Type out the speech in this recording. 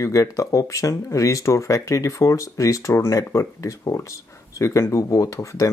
You get the option restore factory defaults, restore network defaults. So you can do both of them.